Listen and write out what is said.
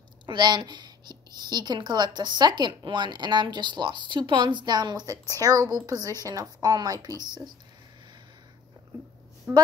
Then he can collect a second one, and I'm just lost 2 pawns down with a terrible position of all my pieces. But